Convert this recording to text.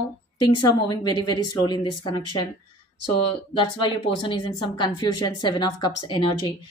Things are moving very, very slowly in this connection. So that's why your person is in some confusion, Seven of Cups energy.